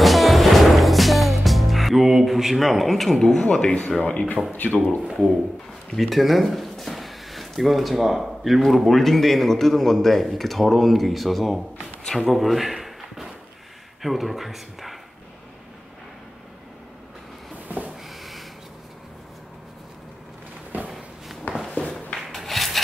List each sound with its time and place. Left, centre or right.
0.0 s music: centre
3.2 s speech: centre; by 4.7 s left
5.9 s speech: centre
12.2 s a sound: centre
14.0 s speech: centre
17.6 s a sound: right
20.7 s walk: right
21.8 s a sound: left
22.3 s rub: centre